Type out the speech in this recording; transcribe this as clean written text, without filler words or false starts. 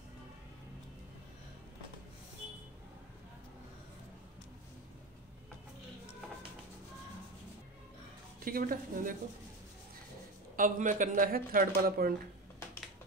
ठीक है बेटा, यहाँ देखो अब हमें करना है थर्ड वाला पॉइंट।